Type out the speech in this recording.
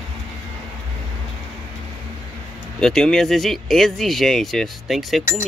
Eu tenho minhas exigências, tem que ser comigo.